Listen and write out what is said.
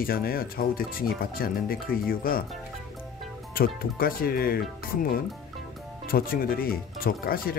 잖아요. 좌우 대칭이 맞지 않는데 그 이유가 저 독가시를 품은 저 친구들이 저 가시를